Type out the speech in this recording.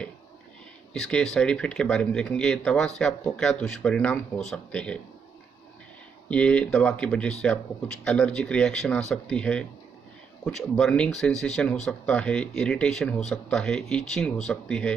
इसके side effect के बारे में देखेंगे। दवा से आपको क्या दुष्परिणाम हो सकते हैं। ये दवा की वजह से आपको कुछ एलर्जिक रिएक्शन आ सकती है, कुछ बर्निंग सेंसेशन हो सकता है, इरिटेशन हो सकता है, ईचिंग हो सकती है।